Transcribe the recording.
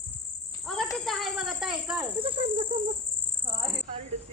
अगं तिथं आहे बघा ताई काळ.